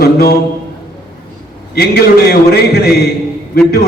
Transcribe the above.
சொன்னோம். எங்களுடைய உரைகளை விட்டு.